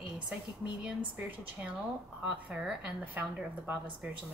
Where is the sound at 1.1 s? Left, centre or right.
Centre.